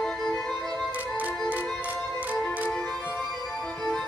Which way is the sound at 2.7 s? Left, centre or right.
Centre.